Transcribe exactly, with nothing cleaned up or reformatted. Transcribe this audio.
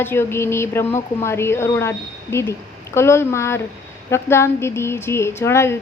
રાજયોગીની બ્રહ્મકુમારી અરુણા દીદી. કલોલમાં રક્તદાન દીદીજીએ જણાવ્યું.